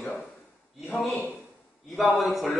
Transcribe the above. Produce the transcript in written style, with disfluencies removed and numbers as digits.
이 형이 이방원이 권력.